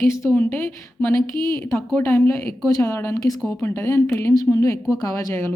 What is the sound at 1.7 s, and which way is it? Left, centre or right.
Speech, left.